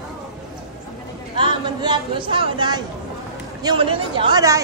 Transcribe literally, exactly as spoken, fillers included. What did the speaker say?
À, mình ra cửa sau ở đây, nhưng mình đi lấy giỏ ở đây.